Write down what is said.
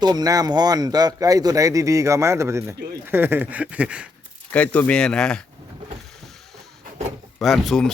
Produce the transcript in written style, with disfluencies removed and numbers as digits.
ต้มน้ำฮ้อน ตัวไก่ตัวใดดีๆ ก็มา แต่ประเทศนี้ ไก่ตัวแม่นะ บ้านซุม